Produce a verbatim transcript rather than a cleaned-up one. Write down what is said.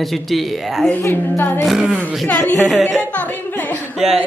ചുറ്റി. കാരണം ഇങ്ങനെ പറയുമ്പോഴേ. Yeah.